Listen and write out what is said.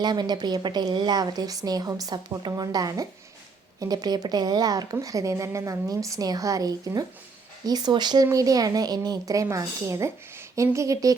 എന്റെ പ്രിയപ്പെട്ട എല്ലാവരുടെയും സ്നേഹവും സപ്പോർട്ടും കൊണ്ടാണ്. എന്റെ പ്രിയപ്പെട്ട എല്ലാവർക്കും ഹൃദയം നിറഞ്ഞ നന്ദിയും സ്നേഹവും അറിയിക്കുന്നു. ഈ സോഷ്യൽ മീഡിയയാണ് എന്നെ ഇത്രയും ആക്കിയത്. എനിക്ക് കിട്ടിയ.